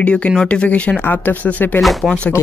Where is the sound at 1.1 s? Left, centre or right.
Left.